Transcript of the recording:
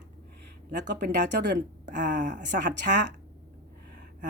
แล้วก็เป็นดาวเจ้าเรือน สหัชชะ